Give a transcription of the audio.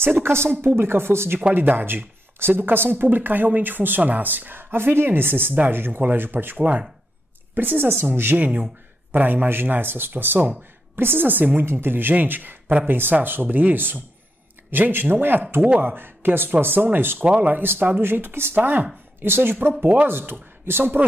Se a educação pública fosse de qualidade, se a educação pública realmente funcionasse, haveria necessidade de um colégio particular? Precisa ser um gênio para imaginar essa situação? Precisa ser muito inteligente para pensar sobre isso? Gente, não é à toa que a situação na escola está do jeito que está. Isso é de propósito. Isso é um